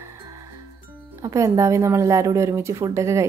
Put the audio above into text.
അപ്പോൾ എന്താ നമ്മളെല്ലാവരും കൂടി ഒരുമിച്ച് ഫുഡൊക്കെ.